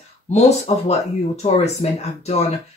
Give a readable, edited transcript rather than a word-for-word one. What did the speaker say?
Most of what you Taurus men have done.